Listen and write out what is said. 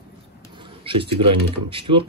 Шестигранником четверка.